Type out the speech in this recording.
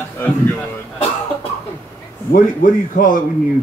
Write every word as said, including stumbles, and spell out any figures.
That's a good one. What do, what do you call it when you